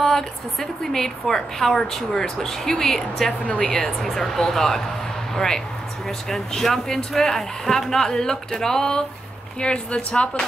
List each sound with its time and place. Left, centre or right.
0.0 s a woman's voice: centre